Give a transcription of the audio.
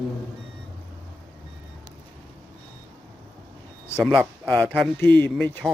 สำหรับท่านที่ไม่ชอบ